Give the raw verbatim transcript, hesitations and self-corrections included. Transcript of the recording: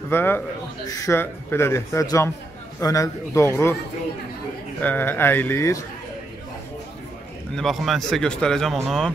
Və şüşə, belə deyək də, cam önə doğru ə, əyilir. İndi baxın, mən sizə göstərəcəm onu.